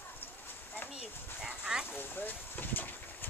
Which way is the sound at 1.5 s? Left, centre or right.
Centre.